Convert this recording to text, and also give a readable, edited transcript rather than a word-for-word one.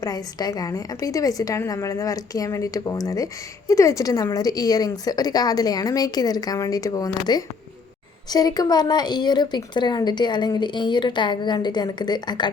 Price ടാഗാണ്. അപ്പോൾ ഇത് വെച്ചിട്ടാണ് നമ്മളിന്ന് വർക്ക് ചെയ്യാൻ വേണ്ടിയിട്ട് പോകുന്നത്. ഇത് വെച്ചിട്ട് നമ്മളൊരു ഇയറിങ്സ്, ഒരു കാതിലയാണ് മേക്ക് ചെയ്തെടുക്കാൻ വേണ്ടിയിട്ട് പോകുന്നത്. ശരിക്കും പറഞ്ഞാൽ ഈ ഒരു പിക്ചർ കണ്ടിട്ട് അല്ലെങ്കിൽ ഈ ഒരു ടാഗ് കണ്ടിട്ട് എനിക്കിത് കട്ട്